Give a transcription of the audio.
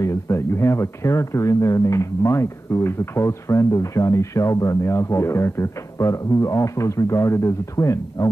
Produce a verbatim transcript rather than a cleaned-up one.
Is that you have a character in there named Mike, who is a close friend of Johnny Shelburne, the Oswald Yeah. character, but who also is regarded as a twin.